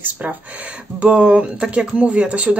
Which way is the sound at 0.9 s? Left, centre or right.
Centre.